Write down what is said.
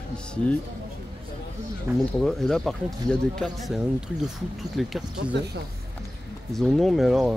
Ici. Je vous montre. Et là, par contre, il y a des cartes, c'est un truc de fou, toutes les cartes qu'ils ont. Ils ont non, mais alors.